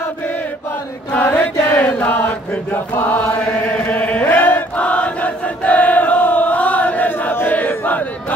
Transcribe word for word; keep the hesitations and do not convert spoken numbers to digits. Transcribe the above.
नबी पर करके लाख जफाए। हंसते हो आल नबी पर।